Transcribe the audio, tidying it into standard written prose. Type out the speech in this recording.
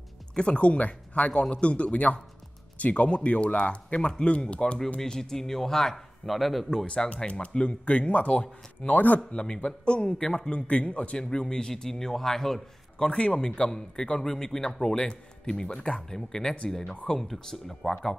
Cái phần khung này, hai con nó tương tự với nhau. Chỉ có một điều là cái mặt lưng của con Realme GT Neo 2 nó đã được đổi sang thành mặt lưng kính mà thôi. Nói thật là mình vẫn ưng cái mặt lưng kính ở trên Realme GT Neo 2 hơn. Còn khi mà mình cầm cái con Realme Q5 Pro lên thì mình vẫn cảm thấy một cái nét gì đấy nó không thực sự là quá cao.